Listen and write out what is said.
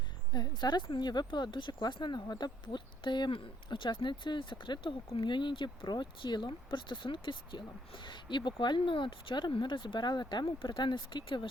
Зараз мені випала дуже класна нагода бути учасницею закритого ком'юніті про тіло, про стосунки з тілом. І буквально от вчора ми розбирали тему про те, наскільки